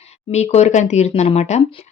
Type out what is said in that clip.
మీ కోరికను తీరుతుందనమాట.